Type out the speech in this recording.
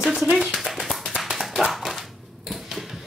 Is dat recht? Ja.